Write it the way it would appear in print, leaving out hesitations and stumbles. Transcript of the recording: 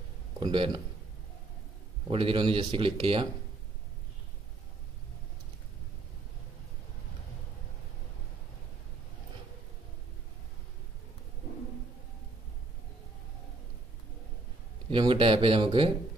കൊണ്ടുവരണം. അപ്പോൾ ഇതിലൊന്ന് ജസ്റ്റ് ക്ലിക്ക് ചെയ്യാം. ഇത് നമുക്ക് ടാപ്പ് ചെയ്ത് നമുക്ക്